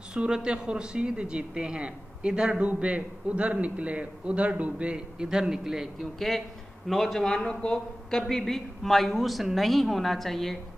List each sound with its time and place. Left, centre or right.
0.1 s speech: centre
6.1 s a woman's voice: centre
7.2 s a woman's voice: centre